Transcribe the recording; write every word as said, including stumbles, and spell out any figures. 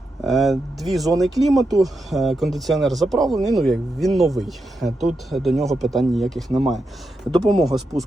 Е, Дві зони клімату, е, кондиціонер заправлений, ну як він новий. Е, Тут до нього питань ніяких немає. Допомога спуску.